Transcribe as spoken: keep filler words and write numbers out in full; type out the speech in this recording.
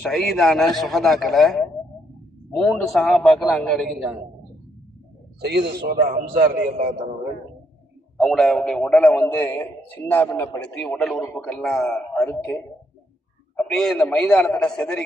ஷஹீதான சுஹதாக்களை மூன்று சஹாபாக்கள் அங்கே அடக்கியிருக்காங்க. சையது சோதா ஹம்சா ரலியல்லாஹு அவர்கள் அவங்களுடைய உடலை வந்து சின்ன பின்னப்படுத்தி உடல் உறுப்புகள்லாம் அறுத்து அப்படியே இந்த மைதானத்துல சிதறி.